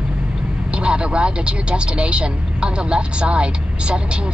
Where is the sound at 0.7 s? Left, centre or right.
Right.